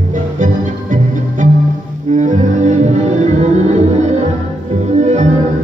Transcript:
(no speech)